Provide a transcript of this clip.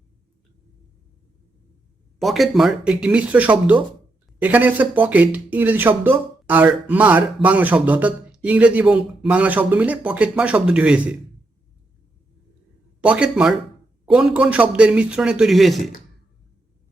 পকেটমার একটি মিশ্র শব্দ। এখানে আছে পকেট ইংরেজি শব্দ আর মার বাংলা শব্দ, অর্থাৎ ইংরেজি এবং বাংলা শব্দ মিলে পকেটমার শব্দটি হয়েছে। পকেটমার কোন কোন শব্দের মিশ্রণে তৈরি হয়েছে?